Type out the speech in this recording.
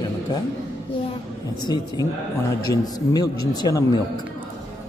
Okay? Yeah. And sitting on a milk, gentiana milk.